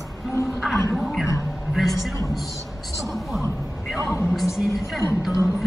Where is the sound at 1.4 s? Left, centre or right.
Centre.